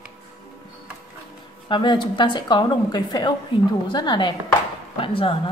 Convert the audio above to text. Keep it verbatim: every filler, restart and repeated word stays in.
Và bây giờ chúng ta sẽ có được một cái phễu hình thù rất là đẹp. Bạn dở nó.